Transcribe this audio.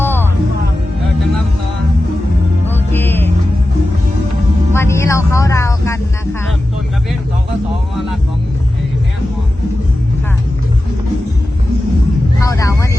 เออจังลำต่อ โอเค วันนี้เราเข้าดาวกันนะคะ เริ่มต้นกับเพลงสองก็สองรักของไอ้แน่นอน ค่ะ เข้าดาววันนี้